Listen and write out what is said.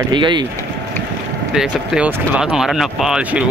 ठीक है जी, देख सकते हो। उसके बाद हमारा नेपाल शुरू।